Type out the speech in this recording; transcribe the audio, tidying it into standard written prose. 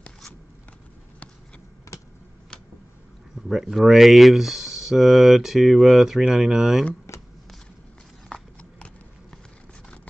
Brett Graves to 399.